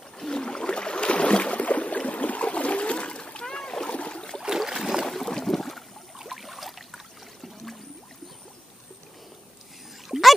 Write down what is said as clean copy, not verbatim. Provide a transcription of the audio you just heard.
I